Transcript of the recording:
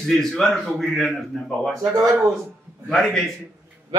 Izvezvi vanotowirirana, number one. Saka vari vose? Vari vese.